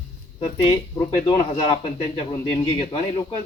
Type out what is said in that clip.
तर ते रुपये 2000 आपण त्यांच्याकडून देणगी घेतो आणि लोक.